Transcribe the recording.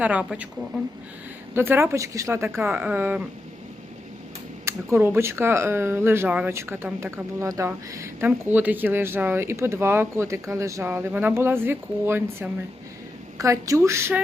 Царапочку. Он. До царапочки йшла така коробочка, лежаночка там така була, да. Там котики лежали, і по два котика лежали. Вона була з віконцями. Катюше.